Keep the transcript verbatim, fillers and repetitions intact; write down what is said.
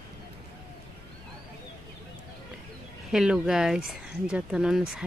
Hello guys, jotono.